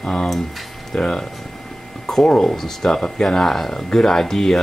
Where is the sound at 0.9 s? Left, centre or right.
Centre.